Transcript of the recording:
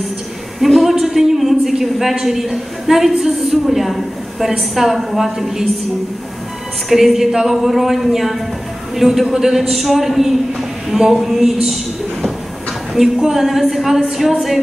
Не було чути ні музики ввечері, навіть зозуля перестала кувати в лісі. Скрізь літало вороння, люди ходили чорні, мов ніч. Ніколи не висихали сльози.